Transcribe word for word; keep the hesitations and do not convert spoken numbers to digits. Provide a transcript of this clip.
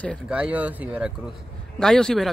Gallos y Veracruz. Gallos y Veracruz.